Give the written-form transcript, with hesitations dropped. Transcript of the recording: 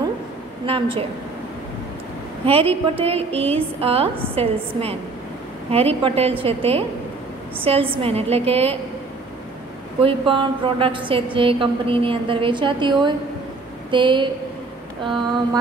નામ છે. Harry Patel is a salesman. Harry Patel છે તે સેલ્સમેન, એટલે કે કોઈ પણ પ્રોડક્ટ છે જે કંપનીની અંદર વેચાતી હોય તે.